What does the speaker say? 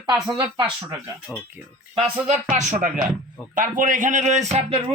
5500 টাকা। ওকে। 5500 টাকা। তারপর এখানে রয়েছে আপনার।